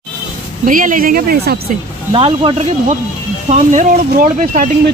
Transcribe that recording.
भैया ले जाएंगे अपने हिसाब से। लाल क्वार्टर के बहुत सामने रोड पे स्टार्टिंग में।